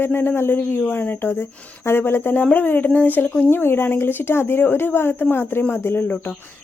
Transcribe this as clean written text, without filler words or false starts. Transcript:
വരുന്നതിന്റെ നല്ലൊരു വ്യൂ ആണ് കേട്ടോ അത്. അതേപോലെ തന്നെ നമ്മുടെ വീടിനെന്ന് വെച്ചാൽ കുഞ്ഞു വീടാണെങ്കിൽ ചുറ്റും അതിൽ ഒരു ഭാഗത്ത് മാത്രമേ മതിലുള്ളൂ കേട്ടോ.